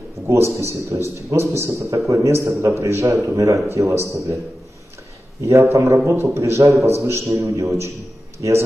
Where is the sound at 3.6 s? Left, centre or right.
Right.